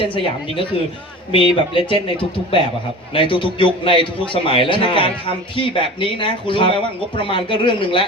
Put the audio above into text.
สยามจริงก็คือมีแบบ legend ในทุก ๆ แบบอะครับ ในทุกๆ ยุคในทุกๆ สมัยและใน ใช่ การทำที่แบบนี้นะ คุณรู้ไหมว่างบประมาณก็เรื่องหนึ่งแล้ว